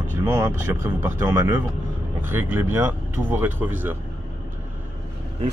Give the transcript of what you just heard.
Tranquillement, hein, parce qu'après vous partez en manœuvre. Donc réglez bien tous vos rétroviseurs. Une